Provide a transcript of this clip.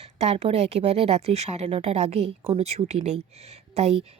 তারপরে একেবারে রাত্রি 9:30টার আগে কোনো ছুটি নেই। তাই।